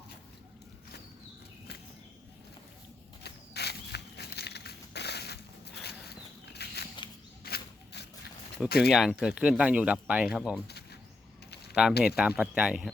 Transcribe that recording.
ทุกสิ่งอย่างเกิดขึ้นตั้งอยู่ดับไปครับผม ตามเหตุตามปัจจัยครับ